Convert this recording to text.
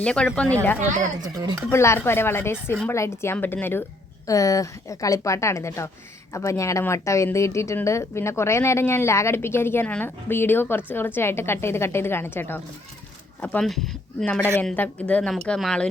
വലിയ കുഴപ്പമൊന്നുമില്ല. പിള്ളേർക്ക് വരെ വളരെ സിമ്പിളായിട്ട് ചെയ്യാൻ പറ്റുന്നൊരു കളിപ്പാട്ടാണിത് കേട്ടോ. അപ്പോൾ ഞങ്ങളുടെ മുട്ട വെന്ത് കിട്ടിയിട്ടുണ്ട്. പിന്നെ കുറേ നേരം ഞാൻ ലാഗ് അടിപ്പിക്കാതിരിക്കാനാണ് വീഡിയോ കുറച്ച് കുറച്ചായിട്ട് കട്ട് ചെയ്ത് കട്ട് ചെയ്ത് കാണിച്ചേട്ടോ. അപ്പം നമ്മുടെ വെന്ത ഇത് നമുക്ക് മാളുവിന്.